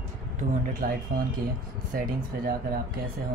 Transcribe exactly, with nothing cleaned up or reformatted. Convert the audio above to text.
Two hundred light phone की settings पे जाकर आप कैसे।